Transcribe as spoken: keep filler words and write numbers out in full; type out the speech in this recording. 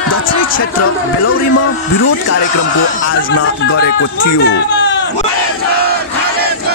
दक्षिणी क्षेत्र बेलौरीमा विरोध कार्यक्रमको आयोजना गरेको थियो।